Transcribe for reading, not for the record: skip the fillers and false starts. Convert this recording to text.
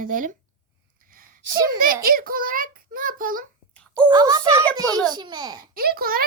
Edelim. Şimdi ilk olarak ne yapalım? Oo, şey yapalım. Değişimi. İlk olarak